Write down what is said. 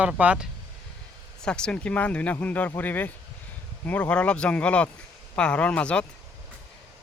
পাত চাওকচোন, কিমান ধুনীয়া সুন্দৰ পৰিৱেশ। মোৰ ঘৰ অলপ জংঘলত, পাহাৰৰ মাজত।